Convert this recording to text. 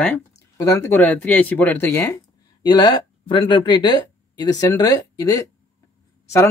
உதாரணத்துக்கு ஒரு 3 IC board எடுத்திருக்கேன். இதில் front left right, இது சென்ட்ரு, இது சரௌண்ட்.